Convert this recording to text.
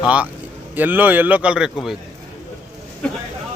Yellow colour ఎక్కువ పోయింది.